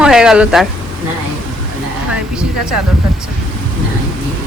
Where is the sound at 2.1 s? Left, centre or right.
Centre.